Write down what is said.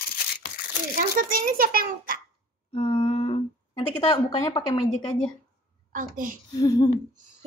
Yang satu ini siapa yang buka? Nanti kita bukanya pakai magic aja. Oke.